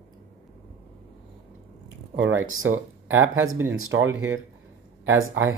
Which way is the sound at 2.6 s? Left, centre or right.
Right.